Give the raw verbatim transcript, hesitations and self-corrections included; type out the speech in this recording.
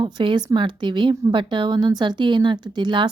Face ಮಾಡ್ತೀವಿ. But ಒಂದೊಂದು ಸರ್ತಿ ಏನಾಗ್ತೈತಿ, ಲಾಸ್ಟ್.